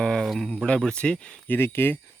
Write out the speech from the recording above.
ಬುಡ ಬಿಡಿಸಿ ಇದಕ್ಕೆ.